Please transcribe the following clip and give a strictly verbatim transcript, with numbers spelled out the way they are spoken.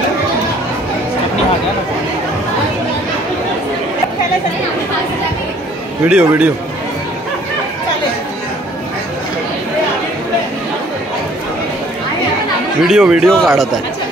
Video video video video काढत आहे.